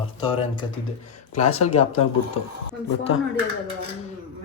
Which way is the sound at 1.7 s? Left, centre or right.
Left.